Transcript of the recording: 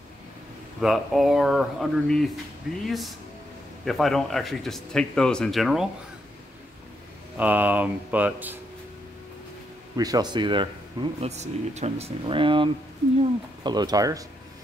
that are underneath these, if I don't actually just take those in general. But we shall see there. Ooh, let's see, turn this thing around. Yeah. Hello, tires.